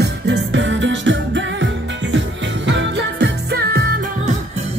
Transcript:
Rozstawiasz do łez. Od lat tak samo.